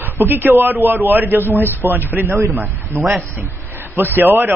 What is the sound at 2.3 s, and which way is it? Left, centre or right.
Speech, right.